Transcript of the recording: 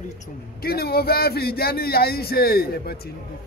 Kí ni mo fẹ́ fi ìjẹ́ níyà yín ṣe? Ẹ bá ti ń.